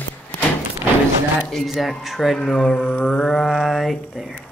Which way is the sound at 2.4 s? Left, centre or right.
Centre.